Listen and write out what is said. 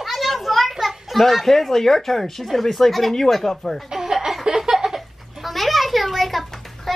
No, Kinsley, your turn. She's going to be sleeping and you wake up first. Well, maybe I should wake up.